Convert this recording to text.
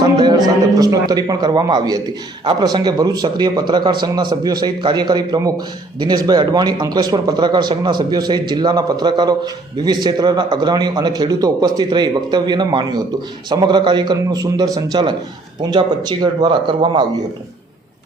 દયાળ સાથે પ્રશ્નોત્તરી પણ કરવામાં આવી હતી. આ પ્રસંગે ભરૂચ સક્રિય પત્રકાર સંઘના સભ્યો સહિત કાર્યકારી પ્રમુખ દિનેશભાઈ અડવાણી, અંકલેશ્વર પત્રકાર સંઘના સભ્યો સહિત જિલ્લાના પત્રકારો, વિવિધ ક્ષેત્રના અગ્રણીઓ અને ખેડૂતો ઉપસ્થિત રહી વક્તવ્યને માણ્યું હતું. સમગ્ર કાર્યક્રમનું સુંદર સંચાલન પૂંજા પચ્ચીગર દ્વારા કરવામાં આવ્યું હતું.